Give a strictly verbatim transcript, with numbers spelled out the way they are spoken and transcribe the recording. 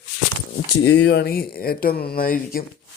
ചെയ്യുവാണെങ്കിൽ ഏറ്റവും നന്നായിരിക്കും.